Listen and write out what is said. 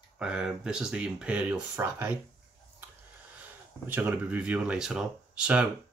This is the Imperial Frappe, which I'm going to be reviewing later on. So,